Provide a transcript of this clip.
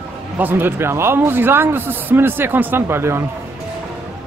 Was im Trittspiel haben. Aber muss ich sagen, das ist zumindest sehr konstant bei Leon.